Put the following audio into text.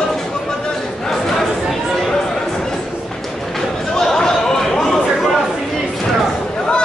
Sinistra.